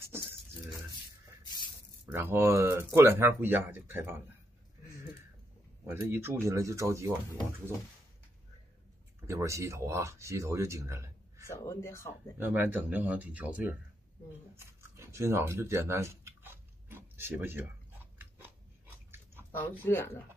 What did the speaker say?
然后过两天回家就开饭了。我这一住进来就着急往出走，一会儿洗洗头啊，洗洗头就精神了。手你得好的，要不然整的好像挺憔悴的。嗯。今早上就简单洗吧洗吧。早上洗脸了。